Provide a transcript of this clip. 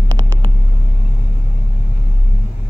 (no speech)